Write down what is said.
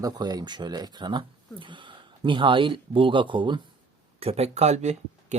Da koyayım şöyle ekrana. Mihail Bulgakov'un Köpek Kalbi.